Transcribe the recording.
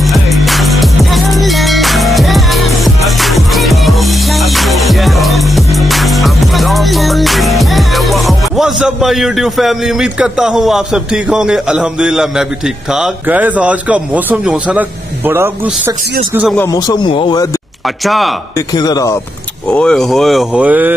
What's up my YouTube family, उम्मीद करता हूँ आप सब ठीक होंगे। अल्हम्दुलिल्लाह मैं भी ठीक ठाक। गाइस आज का मौसम जो है ना बड़ा कुछ सेक्सीएस्ट किस्म का मौसम हुआ हुआ है। अच्छा देखें जरा आप, ओए होए होए।